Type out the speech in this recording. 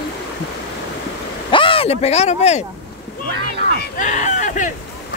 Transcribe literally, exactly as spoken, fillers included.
¡Ah! ¡Le pegaron, ve!